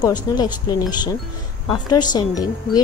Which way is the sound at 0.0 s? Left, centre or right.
Centre.